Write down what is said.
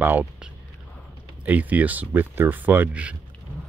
About atheists with their fudge.